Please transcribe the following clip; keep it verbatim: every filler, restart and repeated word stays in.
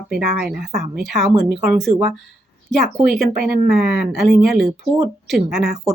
ไปได้นะสามไม้เท้าเหมือนมีความรู้สึกว่า อยากคุยกันไปนานๆอะไรเงี้ยหรือพูดถึงอนาคต